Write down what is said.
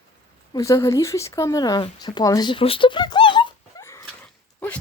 Взагалі щось камера запалася, просто прикол. Ось.